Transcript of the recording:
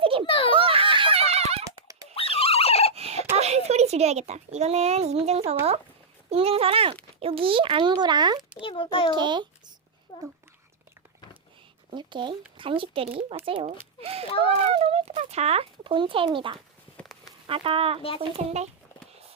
튀김. 아, 소리 줄여야겠다. 이거는 인증서랑 여기 안구랑 이게 뭘까요? 이렇게 간식들이 왔어요. 귀여워. 너무 예쁘다. 자, 본체입니다. 아까 본체인데.